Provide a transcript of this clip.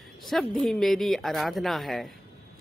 शब्द ही मेरी आराधना है।